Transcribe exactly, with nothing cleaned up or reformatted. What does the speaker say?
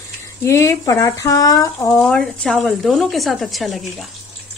ये पराठा और चावल दोनों के साथ अच्छा लगेगा।